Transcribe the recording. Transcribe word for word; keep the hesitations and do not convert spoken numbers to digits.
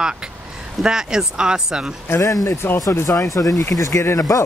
That is awesome. And then it's also designed so then you can just get in a boat.